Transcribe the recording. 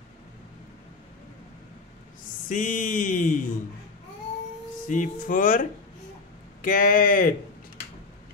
C. C for cat.